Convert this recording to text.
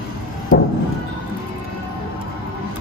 (no speech)